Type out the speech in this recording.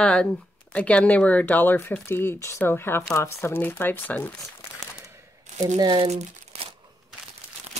Again, they were $1.50 each, so half off, 75 cents. And then